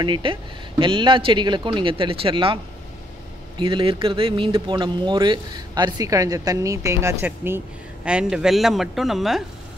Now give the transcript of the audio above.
பண்ணிவிட்டு எல்லா செடிகளுக்கும் நீங்கள் தெளிச்சிடலாம். இதில் இருக்கிறது மீந்து போன மோர், அரிசி கழைஞ்ச தண்ணி, தேங்காய் சட்னி அண்ட் வெல்லம் மட்டும் நம்ம.